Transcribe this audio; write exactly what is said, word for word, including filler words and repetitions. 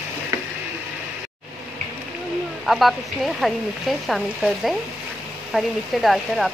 अब आप इसमें हरी मिर्चें शामिल कर दें। हरी मिर्चें डालकर आप।